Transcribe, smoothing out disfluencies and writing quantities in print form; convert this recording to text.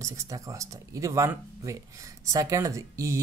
6 దాకా వస్తాయి. ఇది వన్ వే. సెకండ్ది ఈ.